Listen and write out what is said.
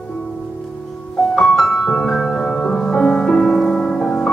(no speech)